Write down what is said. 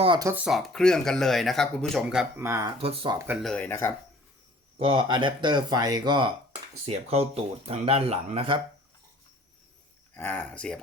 ก็ทดสอบเครื่องกันเลยนะครับ คุณผู้ชมครับมาทดสอบกันเลยนะครับ ก็อะแดปเตอร์ไฟก็เสียบเข้าตูดทางด้านหลังนะครับ เสียบ